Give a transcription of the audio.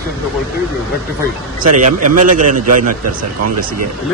ತಗೊಳ್ತೀವಿ, rectify. Sir, MLAಗಳೇನು join ಆಗ್ತಾರೆ sir ಕಾಂಗ್ರೆಸ್ಗೆ?